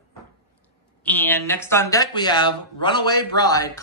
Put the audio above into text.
And next on deck, we have Runaway Bride.